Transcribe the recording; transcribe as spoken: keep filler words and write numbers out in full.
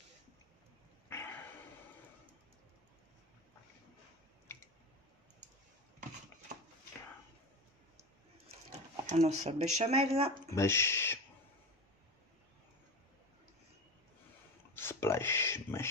La nostra besciamella. Besh. Splash, mash.